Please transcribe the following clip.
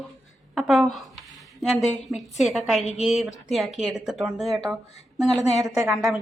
അപ്പോൾ ഞാൻ ദേ മിക്സിയൊക്കെ കഴുകി വൃത്തിയാക്കി എടുത്തിട്ടുണ്ട് കേട്ടോ. നിങ്ങൾ നേരത്തെ കണ്ട.